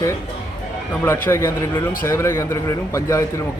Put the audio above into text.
നമ്മൾ അക്ഷയ കേന്ദ്രങ്ങളിലും സേവന കേന്ദ്രങ്ങളിലും പഞ്ചായത്തിലുമൊക്കെ.